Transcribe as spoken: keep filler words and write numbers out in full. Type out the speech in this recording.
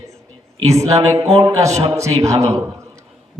ইসলামে কোন কাজ সবচেয়ে ভালো?